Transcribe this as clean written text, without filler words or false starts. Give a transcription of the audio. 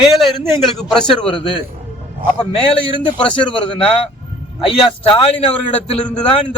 மேல இருந்து எங்களுக்கு பிரஷர் வருது. அப்ப மேல இருந்து பிரஷர் வருதுன்னா ஐயா ஸ்டாலின் அவர்களிடத்திலிருந்து தான் இந்த